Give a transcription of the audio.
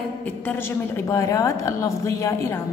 تترجم العبارات اللفظية إلى.